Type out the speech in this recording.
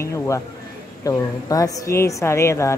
हुआ। तो बस ये सारे हालात।